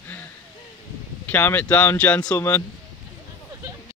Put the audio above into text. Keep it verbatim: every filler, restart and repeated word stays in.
Calm it down, gentlemen.